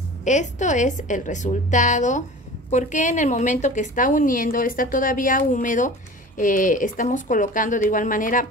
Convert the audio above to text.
Esto es el resultado, porque en el momento que está uniendo está todavía húmedo, estamos colocando de igual manera.